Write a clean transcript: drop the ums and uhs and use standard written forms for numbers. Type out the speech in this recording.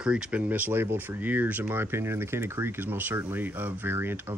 Creek's been mislabeled for years, in my opinion, and the Caney Creek is most certainly a variant of